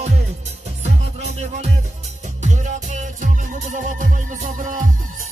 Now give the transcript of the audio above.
Serxatra mêvanê Iraqê çavê xwe bizava tevayî misafira.